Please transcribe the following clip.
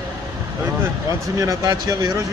Víte, on si mě natáčí a vyhrožuje.